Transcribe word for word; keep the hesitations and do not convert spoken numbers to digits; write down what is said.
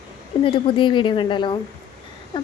ഇന്നൊരു പുതിയ വീഡിയോ കണ്ടാലോ?